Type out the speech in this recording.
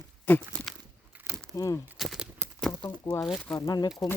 เราต้องกลัวไว้ก่อนมันไม่คุ้ม